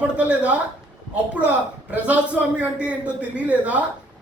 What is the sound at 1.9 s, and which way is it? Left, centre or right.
A man's voice, centre.